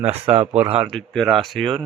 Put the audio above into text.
Nasa 400 piraso yun.